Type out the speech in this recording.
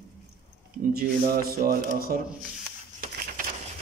نجي إلى سؤال آخر.